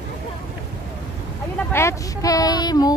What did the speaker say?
HK.